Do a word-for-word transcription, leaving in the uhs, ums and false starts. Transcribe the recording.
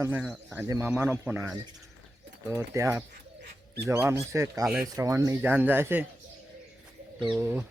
અને સાંજે મામાનો ફોન આવ્યો, તો ત્યાં જવાનું છે. કાલે શ્રવણની જાન જાય છે તો.